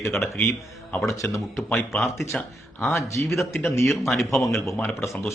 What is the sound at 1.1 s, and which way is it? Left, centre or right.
Speech, left.